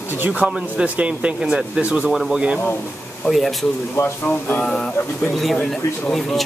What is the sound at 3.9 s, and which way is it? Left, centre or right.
Speech, left.